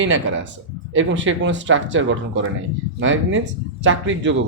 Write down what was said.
আকারে আছে, এরকম সে কোনো স্ট্রাকচার গঠন করে নাই। ম্যাগনেজ চাক্রিক যৌগ।